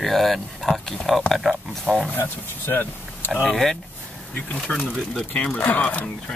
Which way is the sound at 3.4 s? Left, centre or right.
Centre.